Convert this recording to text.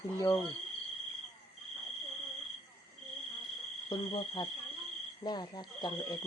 คุณยง คุณบัวผัด น่ารักจังแอด